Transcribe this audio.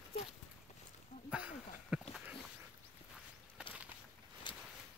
いや、あ、いらんのか。